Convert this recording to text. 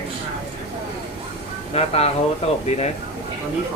หน้าตาเขาตลกดีนะ ตอนนี้